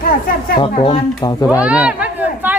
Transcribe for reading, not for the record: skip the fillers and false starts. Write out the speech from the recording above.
ครับผมตามสบายแม่ มันเกินไป